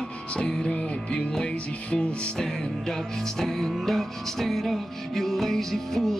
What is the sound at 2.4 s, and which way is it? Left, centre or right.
Music, centre.